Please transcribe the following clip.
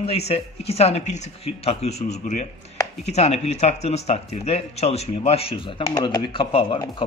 İse iki tane pil takıyorsunuz buraya. İki tane pili taktığınız takdirde çalışmaya başlıyor zaten. Burada bir kapağı var. Bu